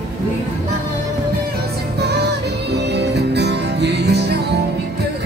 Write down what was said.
We love little somebody. Yeah, you show me good.